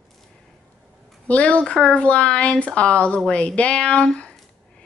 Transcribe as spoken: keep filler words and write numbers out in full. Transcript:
Little curved lines all the way down.